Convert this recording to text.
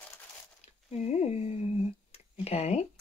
Ooh. Okay.